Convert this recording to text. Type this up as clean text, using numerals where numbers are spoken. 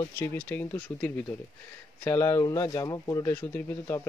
Three পিসটা কিন্তু সুতির ভিতরে, সেলার ওড়না জামা পুরোটাই সুতির ভিতরে। তো আপনারা